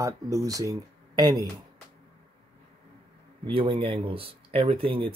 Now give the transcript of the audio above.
Not losing any viewing angles. Everything is